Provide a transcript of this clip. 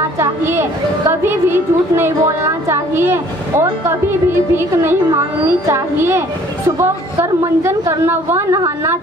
चाहिए, कभी भी झूठ नहीं बोलना चाहिए और कभी भी भीख नहीं मांगनी चाहिए। सुबह उठकर मंजन करना व नहाना।